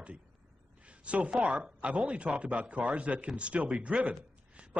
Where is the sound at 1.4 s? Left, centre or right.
Right.